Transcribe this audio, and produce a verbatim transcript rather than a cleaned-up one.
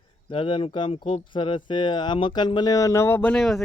દાદાનું કામ ખૂબ સરસ છે. આ મકાન બનાવ્યા, નવા બનાવ્યા છે.